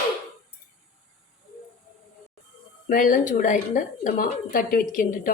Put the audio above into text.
വെള്ളം ചൂടായിട്ടുണ്ട്. നമ്മൾ തട്ടി വെക്കുന്നുണ്ട് കേട്ടോ.